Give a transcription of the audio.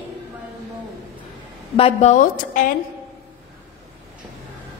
By boat. By boat and?